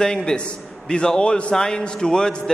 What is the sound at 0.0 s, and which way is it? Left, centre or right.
A man's voice, centre.